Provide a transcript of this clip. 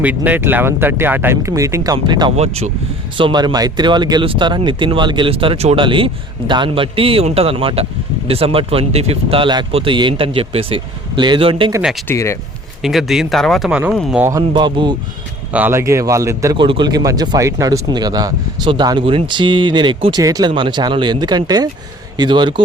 Mid night 11:30 ఆ టైంకి meeting complete అవ్వచ్చు. సో మరి మైత్రి వాళ్ళు గెలుస్తారా, నితిన్ వాళ్ళు గెలుస్తారా చూడాలి. దాన్ని బట్టి ఉంటుంది అనమాట December 25th లేకపోతే ఏంటని చెప్పేసి, లేదు అంటే ఇంకా నెక్స్ట్ ఇయరే. ఇంకా దీని తర్వాత మనం మోహన్ బాబు అలాగే వాళ్ళిద్దరు కొడుకులకి మధ్య ఫైట్ నడుస్తుంది కదా, సో దాని గురించి నేను ఎక్కువ చేయట్లేదు మన ఛానల్లో. ఎందుకంటే ఇదివరకు